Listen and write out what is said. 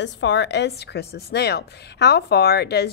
As far as Chris's snail. How far does